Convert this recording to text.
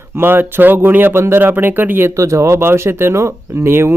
માં 6 ગુણ્યા 15 આપણે કરીએ તો જવાબ આવશે તેનો 90.